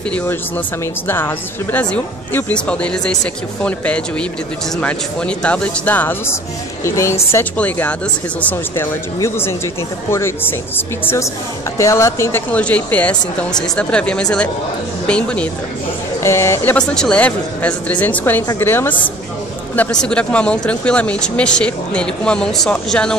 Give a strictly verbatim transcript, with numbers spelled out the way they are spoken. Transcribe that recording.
Conferir hoje os lançamentos da ASUS para o Brasil, e o principal deles é esse aqui, o FonePad, o híbrido de smartphone e tablet da ASUS. Ele tem sete polegadas, resolução de tela de mil duzentos e oitenta por oitocentos pixels. A tela tem tecnologia I P S, então não sei se dá pra ver, mas ela é bem bonita. É, ele é bastante leve, pesa trezentos e quarenta gramas, dá pra segurar com uma mão tranquilamente, mexer nele com uma mão só já não